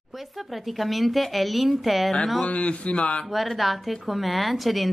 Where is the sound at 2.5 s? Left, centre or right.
Left.